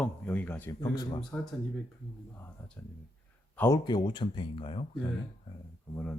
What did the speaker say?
여기가 지금 평수가 여기가 지금 4,200평입니다. 아, 4,200. 바울교회 5,000평인가요? 예. 그러면은.